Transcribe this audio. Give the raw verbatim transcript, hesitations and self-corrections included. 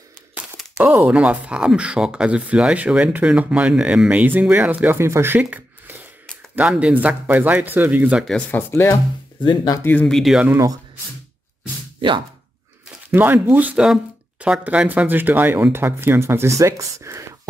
Oh, nochmal Farbenschock. Also vielleicht eventuell nochmal eine Amazing Rare. Das wäre auf jeden Fall schick. Dann den Sack beiseite. Wie gesagt, er ist fast leer. Sind nach diesem Video ja nur noch, ja, neun Booster. Tag dreiundzwanzig drei und Tag vierundzwanzig sechs.